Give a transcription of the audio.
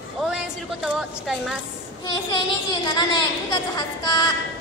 応援することを誓います。平成27年9月20日。